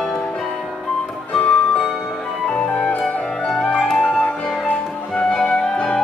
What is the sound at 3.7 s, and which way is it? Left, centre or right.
Music, centre.